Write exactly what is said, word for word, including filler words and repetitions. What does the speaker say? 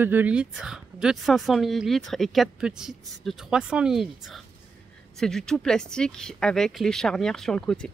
deux litres, deux de cinq cents millilitres et quatre petites de trois cents millilitres. C'est du tout plastique avec les charnières sur le côté.